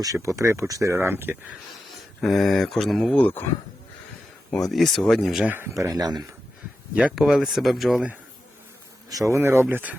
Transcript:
По 3, по 4 рамки кожному вулику. От, і сьогодні вже переглянемо, як повели себе бджоли, що вони роблять.